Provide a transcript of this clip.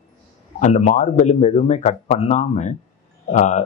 அந்த மார்பெலும்பு எதுவுமே கட் பண்ணாமல்.